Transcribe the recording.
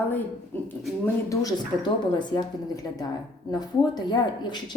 Але мені дуже сподобалось, як він виглядає. На фото я, якщо чесно,